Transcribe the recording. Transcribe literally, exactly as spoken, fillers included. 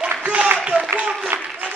Of God that worketh in